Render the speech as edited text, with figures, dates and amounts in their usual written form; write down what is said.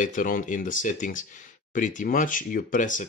Later on in the settings, pretty much you press a